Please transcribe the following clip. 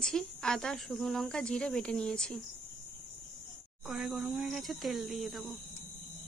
আদা, শুকনো লঙ্কা, জিরে বেটে নিয়েছি। কড়াই গরম হয়ে গেছে, তেল দিয়ে দেবো।